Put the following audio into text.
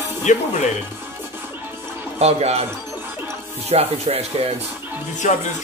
You're boobilated. Oh, God. He's dropping trash cans. He's dropping his